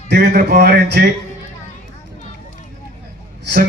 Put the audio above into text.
देवेंद्र पवार यांचे.